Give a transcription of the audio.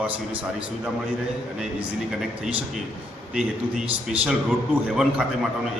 વાસીઓને સારી સુવિધા મળી રહે અને ઇઝીલી કનેક્ટ થઈ શકે તે હેતુથી special road to heaven ખાતે માટેનો.